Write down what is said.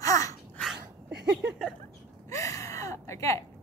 Okay.